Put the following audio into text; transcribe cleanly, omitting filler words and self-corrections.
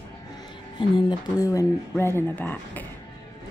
And then the blue and red in the back.